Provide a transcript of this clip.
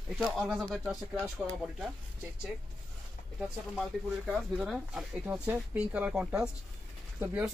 এটা অর্গানজা একটা আসছে ক্রাশ করা বডিটা, চেক চেক। এটা হচ্ছে আপনার মাল্টিফুলের কাজ ভিতরে, আর এটা হচ্ছে pink colour contrast. তো ভিউয়ার্স।